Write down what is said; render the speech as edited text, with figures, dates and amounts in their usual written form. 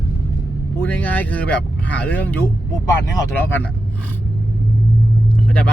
พูดง่ายๆคือแบบหาเรื่องยุปูปั้นให้เขาทะเลาะกันอ่ะ เข้าใจปะ